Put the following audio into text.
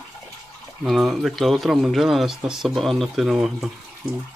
Mela dik l-ewwel trammunġana lesta, issa baqgħalna t-tieni waħda.